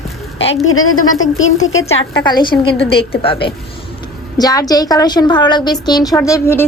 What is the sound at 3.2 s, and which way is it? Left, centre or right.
A woman's voice, left.